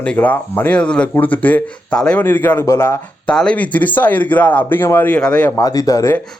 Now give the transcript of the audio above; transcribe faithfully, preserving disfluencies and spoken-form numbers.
பண்ணிக்கலாம். மணிரத்னத்தில் கொடுத்துட்டு தலைவன் இருக்கிறானுக்கு பதிலாக தலைவி த்ரிஷா இருக்கிறார் அப்படிங்கிற மாதிரி கதையை மாற்றிட்டாரு.